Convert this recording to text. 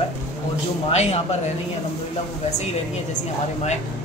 और जो माएँ यहाँ पर रह रही हैं अल्हम्दुलिल्लाह वो वैसे ही रह रही हैं जैसी हमारे माएँ।